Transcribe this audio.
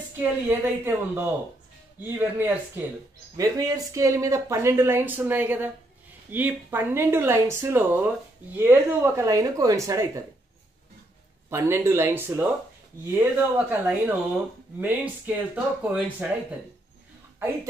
Scale ఏదైతే ఉందో ఈ వెర్నియర్ స్కేల్ మీద 12 లైన్స్ ఉన్నాయి కదా. ఈ 12 లైన్స్లో ఏదో ఒక లైన్ కోయిన్సైడ్ అవుతుంది. 12 లైన్స్లో ఏదో ఒక లైను మెయిన్ స్కేల్తో కోయిన్సైడ్ అవుతుంది. అయితే.